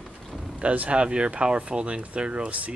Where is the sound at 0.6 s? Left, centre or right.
Right.